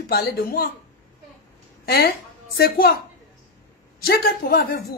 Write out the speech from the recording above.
Parler de moi. Hein? C'est quoi? J'ai quel problème avec vous?